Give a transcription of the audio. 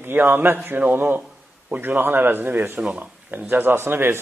Qiyamət günü onu o günahın əvəzini versin ona. Yəni cəzasını versin.